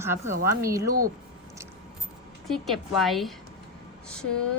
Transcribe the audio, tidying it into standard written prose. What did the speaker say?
คะเผื่อว่ามีรูป ที่เก็บไว้ ชื่อ